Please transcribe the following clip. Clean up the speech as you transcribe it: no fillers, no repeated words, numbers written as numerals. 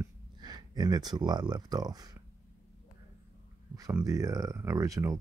And it's a lot left off from the original.